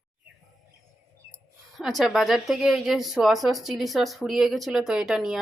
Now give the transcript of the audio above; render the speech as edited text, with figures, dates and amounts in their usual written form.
আচ্ছা, বাজার থেকে এই যে সোয়া sauce, chilli sauce ফুরিয়ে গেছিলো, তো এটা নিয়ে।